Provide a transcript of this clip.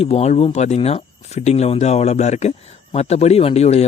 வால்வும் பார்த்தீங்கன்னா ஃபிட்டிங்கில் வந்து அவைலபிளாக இருக்குது. மற்றபடி வண்டியுடைய